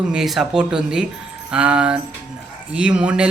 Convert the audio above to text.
మీ support ఉంది. ఈ 3 నెలలు.